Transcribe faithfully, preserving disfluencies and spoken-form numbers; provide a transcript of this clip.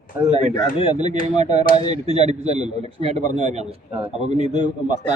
അത് വേണ്ടി. അത് അതിൽ ഗെയിമായിട്ട് വേറെ ആരെയും എടുത്ത് ചാടിപ്പിച്ചല്ലോ, ലക്ഷ്മിയായിട്ട് പറഞ്ഞ കാര്യമാണല്ലോ. അതെ. അപ്പൊ പിന്നെ ഇത് മസ്താൻ.